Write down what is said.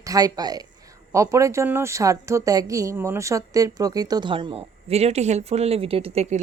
ঠাঁই পায়। অপরের জন্য স্বার্থ ত্যাগই মনুষ্যত্বের প্রকৃত ধর্ম। ভিডিওটি হেল্পফুল হলে ভিডিওটিতে একটি